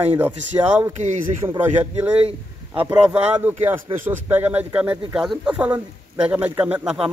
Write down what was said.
Ainda oficial que existe um projeto de lei aprovado que as pessoas pegam medicamento em casa. Eu não estou falando de pegar medicamento na farmácia.